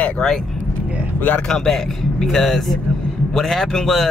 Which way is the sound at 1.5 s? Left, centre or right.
Centre.